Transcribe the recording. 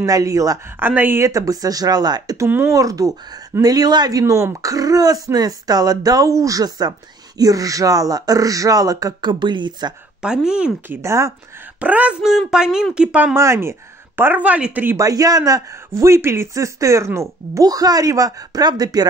Налила, она и это бы сожрала, эту морду налила вином, красная стала до ужаса. И ржала, ржала, как кобылица. Поминки, да? Празднуем поминки по маме. Порвали три баяна, выпили цистерну Бухарева, правда,